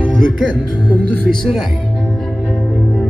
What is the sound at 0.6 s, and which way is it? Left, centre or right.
Speech, left.